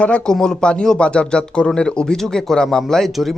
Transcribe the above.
ছাড়া কোমল পানীয় বাজারজাতকরণের অভিযোগে করা মামলায় জরিমানা।